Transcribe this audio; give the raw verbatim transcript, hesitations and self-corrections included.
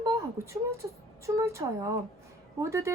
하고 춤을, 춰, 춤을 춰요. 모두들.